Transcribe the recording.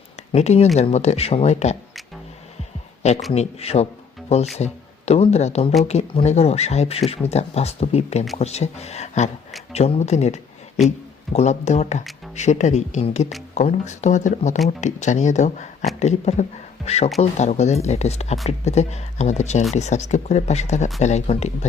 নেটিজনদের মতে সময়টা এখনই সব বলছে। তো বন্ধুরা, তোমরাও কি মনে করো সাহেব সুস্মিতা বাস্তবেই প্রেম করছে আর জন্মদিনের এই গোলাপ দেওয়াটা সেটারই ইঙ্গিত? কমেন্ট বক্সে তোমাদের মতামতটি জানিয়ে দাও। আর টেলিপাড়ার সকল তারকাদের লেটেস্ট আপডেট পেতে আমাদের চ্যানেলটি সাবস্ক্রাইব করে পাশে থাকা বেল আইকনটি।